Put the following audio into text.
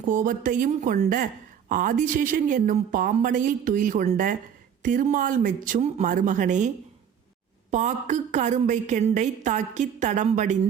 கோபத்தையும் கொண்ட ஆதிசேஷன் என்னும் பாம்பனையில் துயில் கொண்ட திருமால் மெச்சும் மருமகனே, பாக்கு கரும்பை கெண்டை தாக்கித் தடம்படிந்த.